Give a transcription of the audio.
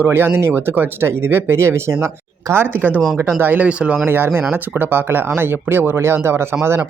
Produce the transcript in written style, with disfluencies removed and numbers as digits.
ஒரு வழியாக வந்து நீ ஒத்துக்க வச்சுட்ட, இதுவே பெரிய விஷயம் தான். கார்த்திக் வந்து உங்ககிட்ட வந்து I love you சொல்லுவாங்கன்னு யாருமே நினச்சி கூட பார்க்கல. ஆனால் எப்படியோ ஒரு வழியாக வந்து அவரை சமாதானம்.